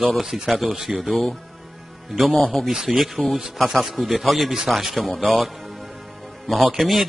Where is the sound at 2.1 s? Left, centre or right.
Centre.